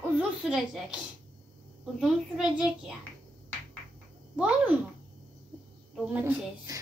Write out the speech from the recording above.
Uzun sürecek. Uzun sürecek yani. Bu olur mu? Domates.